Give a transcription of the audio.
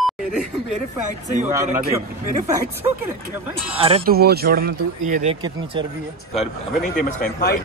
मेरे फैट से ही होके रखे हो, मेरे फैट से होके रखे हो भाई। अरे तू वो छोड़ना, तू ये देख कितनी चर्बी है। सर, अबे नहीं, तेरे में स्ट्रेंथ है भाई।